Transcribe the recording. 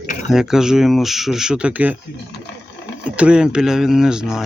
А я кажу йому, що таке тремпеля, він не знає.